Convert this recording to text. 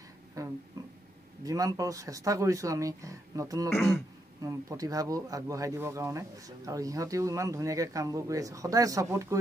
যিমান পাৰোঁ চেষ্টা কৰিছোঁ আমি নতুন নতুন প্ৰতিভাবোৰ আগবঢ়াই দিবৰ কাৰণে। আৰু ইহঁতেও ইমান ধুনীয়াকৈ কামবোৰ কৰি আছে, সদায় ছাপোৰ্ট কৰি।